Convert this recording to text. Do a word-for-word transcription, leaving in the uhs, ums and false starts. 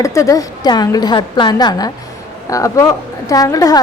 അടുത്തത് tangled heart plant ആണ്. അപ്പോൾ ടാങ്കിൾഡ്.